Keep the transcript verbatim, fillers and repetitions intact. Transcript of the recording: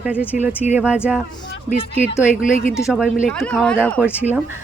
কাছে ছিল চিড়ে ভাজা, বিস্কিট, তো এগুলোই কিন্তু সবাই মিলে একটু খাওয়া দাওয়া করছিলাম।